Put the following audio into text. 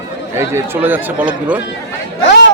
এই যে চলে যাচ্ছে বলদগুলো।